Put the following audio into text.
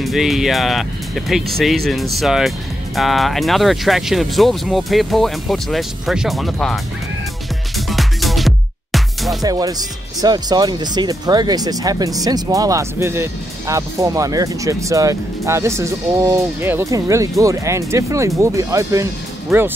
The peak season, so another attraction absorbs more people and puts less pressure on the park. Well, I'll tell you what, it's so exciting to see the progress that's happened since my last visit before my American trip. So this is all, yeah, looking really good and definitely will be open real